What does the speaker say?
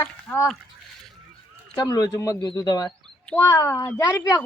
હા. ચમ લોહી ચુંબક જોતું તમારે? 1000 રૂપિયા.